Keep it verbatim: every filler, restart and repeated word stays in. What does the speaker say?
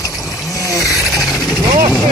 Nossa!